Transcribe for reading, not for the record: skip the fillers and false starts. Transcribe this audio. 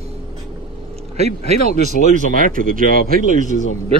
He don't just lose them after the job. He loses them during.